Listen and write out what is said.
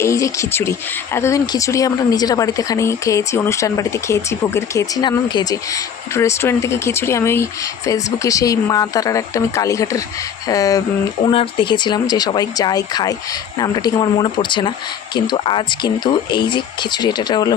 এই যে খিচুড়ি, এতদিন খিচুড়ি আমরা নিজেরা বাড়িতে খেয়েছি, অনুষ্ঠান বাড়িতে খেয়েছি, ভোগের খেয়েছি, নানান খেয়েছি। একটু রেস্টুরেন্ট থেকে খিচুড়ি আমি ওই ফেসবুকে সেই মা তারার একটা আমি কালীঘাটের ওনার দেখেছিলাম যে সবাই যায় খায়, নামটা ঠিক আমার মনে পড়ছে না। কিন্তু আজ কিন্তু এই যে খিচুড়ি, এটা হলো।